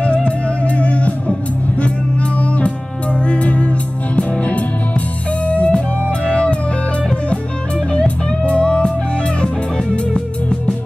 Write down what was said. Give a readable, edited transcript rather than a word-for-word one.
(no speech)